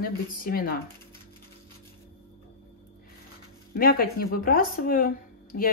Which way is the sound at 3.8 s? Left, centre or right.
Left.